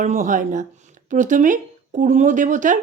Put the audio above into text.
হয় না। প্রথমে কূর্ম দেবতার।